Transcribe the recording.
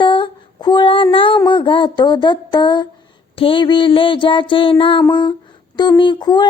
खुळा नाम गातो दत्त. ठेविले ज्याचे नाम तुम्ही खुळा.